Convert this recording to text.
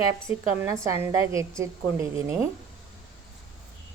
ಕ್ಯಾಪ್ಸಿಕಮ್ನ ಸಣ್ಣದಾಗಿ ಹೆಚ್ಚಿಟ್ಕೊಂಡಿದ್ದೀನಿ.